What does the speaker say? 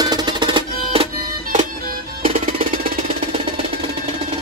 (no speech)